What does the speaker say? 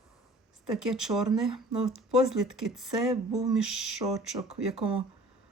Таке чорне. Ну, позлітки це був мішочок, в якому.